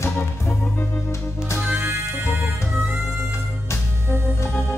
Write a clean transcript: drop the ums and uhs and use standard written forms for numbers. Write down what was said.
(no speech)